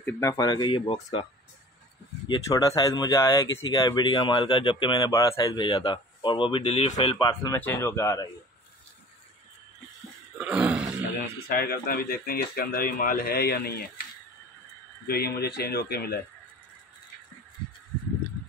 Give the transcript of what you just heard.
कितना फ़र्क है ये बॉक्स का। ये छोटा साइज़ मुझे आया है किसी का IBD का माल का, जबकि मैंने बड़ा साइज़ भेजा था, और वो भी delivery fail parcel में चेंज होकर आ रही है। अगर हम इसको साइड करते हैं, अभी देखते हैं कि इसके अंदर भी माल है या नहीं है जो ये मुझे चेंज होके मिला है।